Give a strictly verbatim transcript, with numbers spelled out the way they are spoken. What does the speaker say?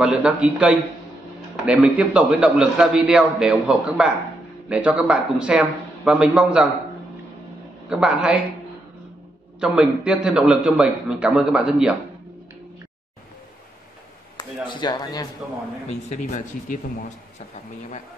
Và lượt đăng ký kênh để mình tiếp tục với động lực ra video để ủng hộ các bạn, để cho các bạn cùng xem. Và mình mong rằng các bạn hãy cho mình tiếp thêm động lực cho mình. Mình cảm ơn các bạn rất nhiều. Xin chào các bạn nha. Mình sẽ đi vào chi tiết món sản phẩm mình nha các bạn.